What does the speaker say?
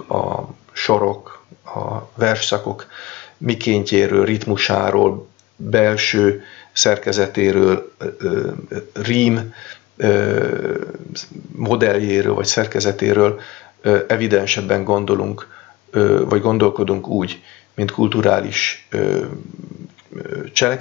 A sorok, a versszakok mikéntjéről, ritmusáról, belső szerkezetéről, rím modelljéről vagy szerkezetéről evidensebben gondolunk, vagy gondolkodunk úgy, mint kulturális.